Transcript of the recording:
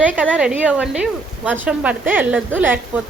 అదే కదా, రెడీ అవ్వండి, వర్షం పడితే వెళ్ళొద్దు, లేకపోతే.